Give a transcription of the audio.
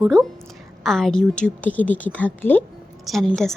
করো, আর ইউটিউব থেকে দেখে থাকলে চ্যানেলটা।